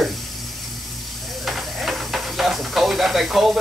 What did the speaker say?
You got some COVID, got that COVID.